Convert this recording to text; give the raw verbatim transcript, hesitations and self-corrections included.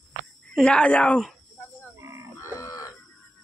जाओ जाओ।